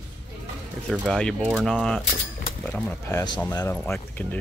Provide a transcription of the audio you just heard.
If they're valuable or not, but I'm going to pass on that. I don't like the condition.